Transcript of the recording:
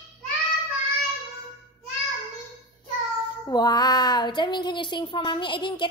The Bible tell me so. Wow, Jasmine, can you sing for mommy? I didn't get.